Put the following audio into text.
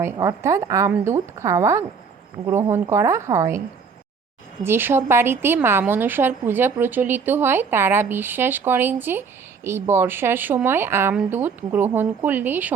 অর্থাৎ আমদুধ খাওয়া গ্রহণ করা হয়। যেসব বাড়িতে মা মনসার পূজা প্রচলিত হয়, তারা বিশ্বাস করেন যে এই বর্ষার সময় আমদুধ গ্রহণ করলে।